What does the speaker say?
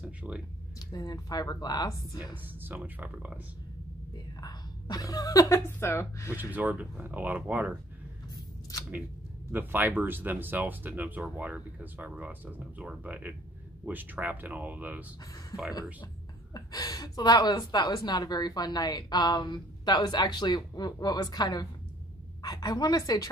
Essentially. And then fiberglass. Yes, so much fiberglass. Yeah. So, which absorbed a lot of water. I mean, the fibers themselves didn't absorb water because fiberglass doesn't absorb, but it was trapped in all of those fibers. So that was not a very fun night. That was actually what was kind of, I want to say